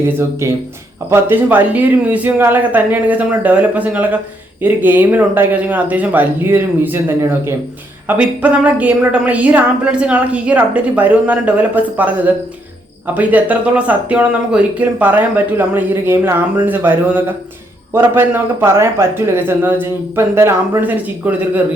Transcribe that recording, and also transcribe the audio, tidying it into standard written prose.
Okay, അപ്പോൾ അത്യാവശ്യം വലിയൊരു മ്യൂസിയം കാലൊക്കെ തന്നെയാണ് ഗൈസ് നമ്മുടെ ഡെവലപ്പേഴ്സുകളൊക്കെ ഈ ഒരു ഗെയിമിൽ ഉണ്ടാക്കി വെച്ചാൽ അത്യാവശ്യം വലിയൊരു മ്യൂസിയം തന്നെയാണ്. ഓക്കെ, അപ്പോൾ ഇപ്പം നമ്മളെ ഗെയിമിലോട്ട് നമ്മൾ ഈ ഒരു ആംബുലൻസ് കാണൊക്കെ ഈ ഒരു അപ്ഡേറ്റ് വരുമെന്നാണ് ഡെവലപ്പേഴ്സ് പറഞ്ഞത്. അപ്പോൾ ഇത് എത്രത്തോളം സത്യമാണെന്ന് നമുക്ക് ഒരിക്കലും പറയാൻ പറ്റില്ല. നമ്മൾ ഈ ഒരു ഗെയിമിൽ ആംബുലൻസ് വരുമെന്നൊക്കെ ഉറപ്പായും നമുക്ക് പറയാൻ പറ്റില്ല ഗൈസ്. എന്താണെന്ന് വെച്ച് കഴിഞ്ഞാൽ ഇപ്പം എന്തായാലും ആംബുലൻസിന് ചിക്ക് കൊടുത്തിട്ട്.